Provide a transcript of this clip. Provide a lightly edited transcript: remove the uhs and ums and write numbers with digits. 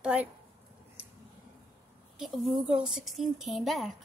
But Ru Girl 16 came back.